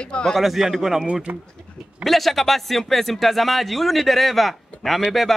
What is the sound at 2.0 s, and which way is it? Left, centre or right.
A man's voice, centre.